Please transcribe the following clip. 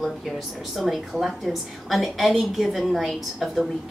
Of years. There are so many collectives on any given night of the week.